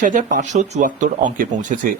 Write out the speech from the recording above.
574 অঙ্কে পৌঁছেছে।